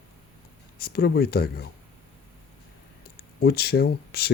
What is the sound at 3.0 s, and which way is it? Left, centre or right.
Speech, left.